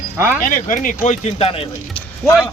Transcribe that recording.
હા. એને ઘરની કોઈ ચિંતા નહીં હોય. કોઈ.